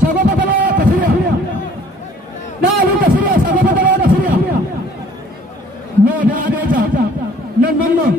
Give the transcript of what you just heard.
Shagon Fatalwa, ka shirya. Na Ali, ka shirya. Shagon Fatalwa, ka shirya. Nawa da Adeja nan.